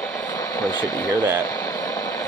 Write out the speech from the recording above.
Holy shit, you hear that?